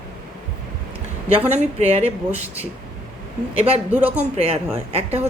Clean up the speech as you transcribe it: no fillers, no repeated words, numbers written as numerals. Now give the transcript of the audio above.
যখন আমি প্রেয়ারে বসছি, এবার দুরকম প্রেয়ার হয়। একটা।